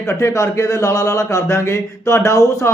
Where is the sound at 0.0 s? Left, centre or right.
Left.